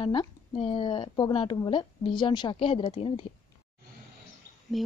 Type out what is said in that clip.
පොගනාටුම් වල බීජාණු ශාකය හැදලා තියෙන විදිහ. මේ.